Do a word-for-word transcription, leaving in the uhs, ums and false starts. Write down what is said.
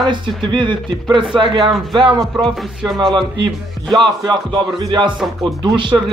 Danas ćete vidjeti pre svega jedan veoma profesionalan i jako, jako dobar video, ja sam oduševljen.